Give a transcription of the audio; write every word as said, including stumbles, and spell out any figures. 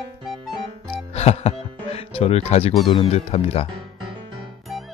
하하, 저를 가지고 노는 듯 합니다.